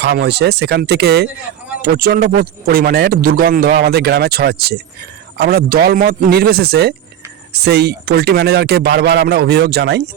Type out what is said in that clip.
Farm হয়েছে, সেখান থেকে প্রচণ্ড পরিমাণের দুর্গন্ধ আমাদের গ্রামে ছড়াচ্ছে। আমরা দলমত নির্বিশেষে সেই পোলট্রি ম্যানেজারকে বারবার আমরা অভিযোগ জানাই।